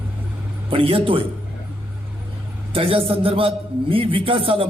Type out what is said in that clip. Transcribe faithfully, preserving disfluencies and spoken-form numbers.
पण येतोय. त्याच्या संदर्भात मी विकासाला.